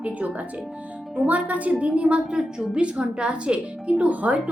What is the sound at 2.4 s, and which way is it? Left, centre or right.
Speech, centre.